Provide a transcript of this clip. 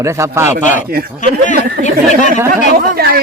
ได้ครับ ฟ้าว ฟ้าว หันมา เอฟซี ตกใจ